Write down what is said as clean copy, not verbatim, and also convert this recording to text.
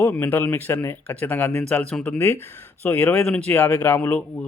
Mineral మిక్చర్ని ఖచ్చితంగా అందించాల్సి ఉంటుంది. సో 25 నుంచి 50 గ్రాములు.